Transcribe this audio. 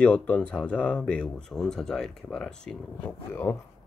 어떤 사자, 매우 무서운 사자 이렇게 말할 수 있는 거고요.